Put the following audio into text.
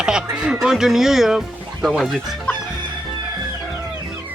Önce niye ya? Tamam git.